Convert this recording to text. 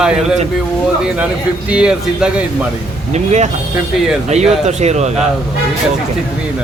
LLB ಓದಿ ನನಗೆ 50 years ಇದ್ದಾಗ ಇದು ಮಾಡಿದ್ದು. ನಿಮಗೆ? 50 ಇಯರ್ಸ್. 50 ವರ್ಷ ಇರುವಾಗ. ಹೌದು, ಈಗ 63.